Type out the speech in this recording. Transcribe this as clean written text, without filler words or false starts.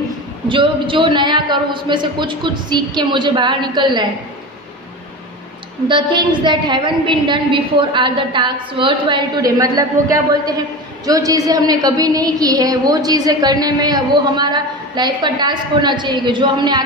जो जो नया करूँ, उसमें से कुछ कुछ सीख के मुझे बाहर निकलना है। The things that haven't been done before are the task worthwhile today. मतलब वो क्या बोलते हैं, जो चीज़ें हमने कभी नहीं की है, वो चीज़ें करने में वो हमारा लाइफ का टास्क होना चाहिए कि जो हमने।